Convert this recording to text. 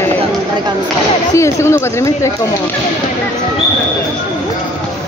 Re cansada. Sí, el segundo cuatrimestre es como...